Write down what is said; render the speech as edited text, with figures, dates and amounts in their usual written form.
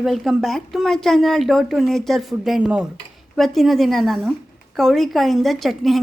Welcome back to my channel Door to Nature Food and More. ಇವತ್ತಿನ ದಿನ ನಾನು ಕವಳಿಕಾಯಿಂದ ಚಟ್ನಿ ಹೆಂಗೆ.